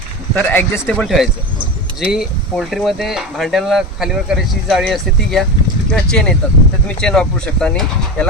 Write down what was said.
तर ॲडजस्टेबल ठेवायचं. जी पोल्ट्रीमध्ये भांड्यांना खालीवर करायची जाळी असते ती घ्या किंवा चेन येतात तर तुम्ही चेन वापरू शकता आणि याला.